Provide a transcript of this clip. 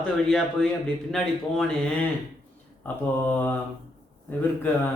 வழியாக போய் அப்படி பின்னாடி போவானே, அப்போது இவருக்கு.